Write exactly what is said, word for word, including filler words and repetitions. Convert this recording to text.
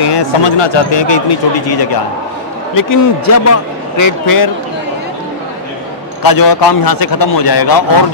हैं, समझना चाहते हैं कि इतनी छोटी चीज़ है क्या है। लेकिन जब ट्रेड फेयर का जो है काम यहाँ से ख़त्म हो जाएगा और।